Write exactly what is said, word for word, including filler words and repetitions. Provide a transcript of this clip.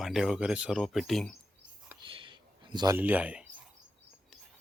भांडे वगैरे सर्व फिटिंग झालेली आहे.